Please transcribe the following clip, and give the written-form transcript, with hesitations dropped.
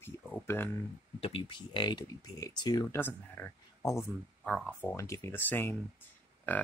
WPOpen, WPA, WPA2, doesn't matter. All of them are awful and give me the same.